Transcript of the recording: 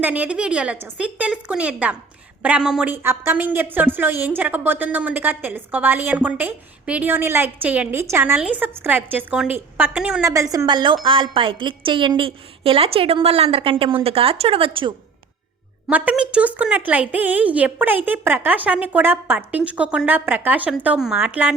అనేది వీడియోలో చూసి తెలుసుకునేద్దాం. బ్రహ్మముడి అప్కమింగ్ ఎపిసోడ్స్లో ఏం జరగబోతుందో ముందుగా తెలుసుకోవాలి అనుకుంటే వీడియోని లైక్ చేయండి, ఛానల్ని సబ్స్క్రైబ్ చేసుకోండి, పక్కనే ఉన్న బెల్ సింబల్లో ఆల్ పై క్లిక్ చేయండి. ఇలా చేయడం వల్ల అందరికంటే ముందుగా చూడవచ్చు. మొత్తం మీరు చూసుకున్నట్లయితే ఎప్పుడైతే ప్రకాశాన్ని కూడా పట్టించుకోకుండా ప్రకాశంతో మాట్లాడి.